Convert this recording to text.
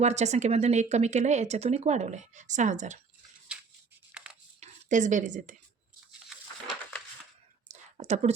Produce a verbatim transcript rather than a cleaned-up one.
वरच्या संख्येमधून एक कमी केलं आहे, याच्यातून एक वाढवलं आहे, सहा हजार. तेच बेरीज येते. आता पुढचं.